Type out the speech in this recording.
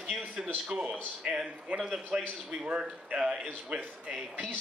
Youth in the schools, and one of the places we work is with a peace.